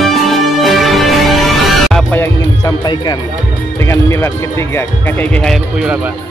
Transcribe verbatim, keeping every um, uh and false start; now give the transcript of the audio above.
Apa yang ingin disampaikan dengan milad ketiga K K I G H L Puyula, Pak?